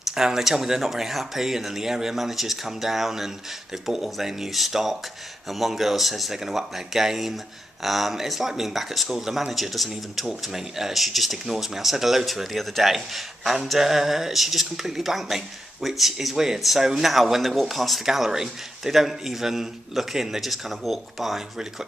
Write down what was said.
And they tell me they're not very happy, and then the area managers come down and they've bought all their new stock, and one girl says they're going to up their game. It's like being back at school. The manager doesn't even talk to me. She just ignores me. I said hello to her the other day, and she just completely blanked me, which is weird. So now when they walk past the gallery, they don't even look in. They just kind of walk by really quickly.